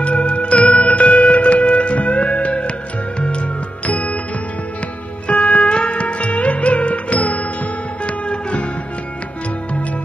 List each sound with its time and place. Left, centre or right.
0.0 s music: left
5.3 s music: left